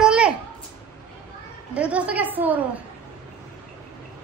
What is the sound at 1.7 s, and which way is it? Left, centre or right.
Speech, centre.